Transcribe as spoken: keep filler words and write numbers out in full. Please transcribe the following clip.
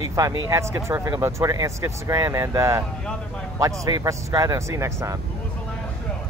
You can find me at Skip Terrific on both Twitter and Skipstagram. And uh, like this video, press subscribe, and I'll see you next time.